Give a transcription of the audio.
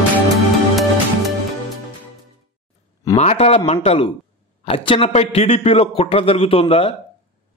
మాటల మంటలు. అచ్చెన్నపై టీడీపీలో కుట్ర జరుగుతోందా?